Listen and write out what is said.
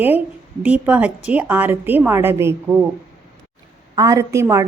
ದೀಪ ಹಚ್ಚಿ ಆರತಿ ಮಾಡಬೇಕು. ಆರತಿ.